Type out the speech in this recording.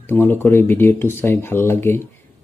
তোমালোকৰ এই ভিডিঅ'টো চাই ভাল লাগে।